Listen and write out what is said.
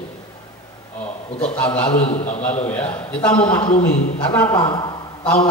Oh. Untuk tahun lalu itu. Tahun lalu ya. Kita memaklumi, karena apa? Tahun